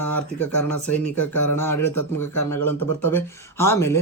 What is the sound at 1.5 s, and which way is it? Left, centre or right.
Speech, centre.